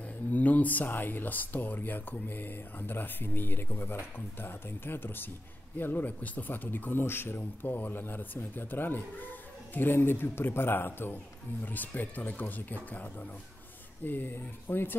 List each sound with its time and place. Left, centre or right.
0.3 s speech: left